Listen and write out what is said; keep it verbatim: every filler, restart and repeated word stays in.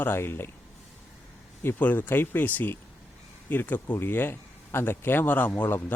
இல்லை. இப்பொழுது கைபேசி இருக்கக்கூடிய அந்த கேமரா மூலம்தான்.